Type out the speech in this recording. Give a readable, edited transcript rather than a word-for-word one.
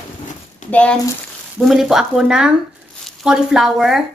Then, bumili po ako ng cauliflower.